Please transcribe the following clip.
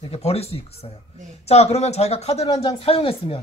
이렇게 버릴 수 있어요. 네. 자, 그러면 자기가 카드를 한 장 사용했으면.